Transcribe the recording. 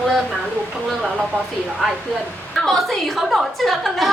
เลิกนะลูกต้องเลิกแล้วเราป.4 เราอายเพื่อนป.4 เขาโดดเชือกกันแล้ว